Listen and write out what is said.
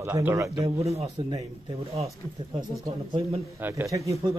They wouldn't ask the name. They would ask if the person's got an appointment. Okay. They check the appointment.